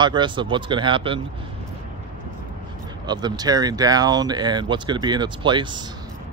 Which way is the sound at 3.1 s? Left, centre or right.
Centre.